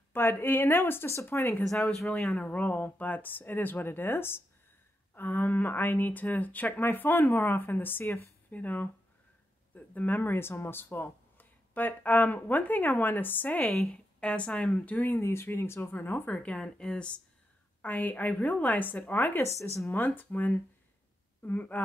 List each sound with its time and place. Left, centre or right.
0.1 s speech: left
1.1 s speech: left
2.0 s speech: centre
2.3 s speech: left
8.5 s speech: left
16.3 s speech: centre
17.8 s speech: left